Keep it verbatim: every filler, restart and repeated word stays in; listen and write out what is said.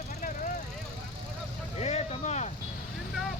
ಏ ತಮ್ಮ.